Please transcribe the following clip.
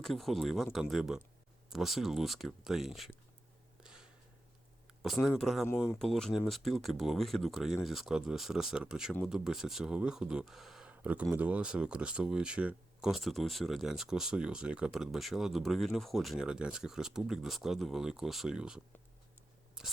Входили Іван Кандиба, Василь Луцьків та інші. Основними програмовими положеннями спілки було вихід України зі складу СРСР, причому добитися цього виходу рекомендувалося, використовуючи Конституцію Радянського Союзу, яка передбачала добровільне входження радянських республік до складу Великого Союзу.